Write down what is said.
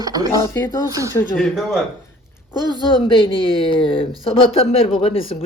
Afiyet olsun çocuğum. Keyfe bak. Kuzum benim. Sabahtan beri babaannesi.